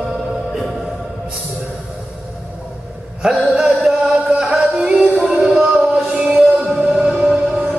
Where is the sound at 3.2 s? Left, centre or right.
Centre.